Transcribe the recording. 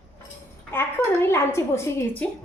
এখন আমি লাঞ্চে বসে গিয়েছি।